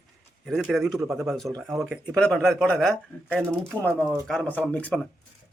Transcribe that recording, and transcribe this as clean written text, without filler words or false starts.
எனக்கு தெரியாது, யூடியூப்பில் பார்த்து பார்த்து சொல்கிறேன். ஓகே, இப்போ என்ன பண்ணுற? அது போடாத. இந்த உப்பு காரம் மசாலா மிக்ஸ் பண்ணு.